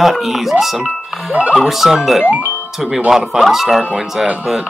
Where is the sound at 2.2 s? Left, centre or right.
Right.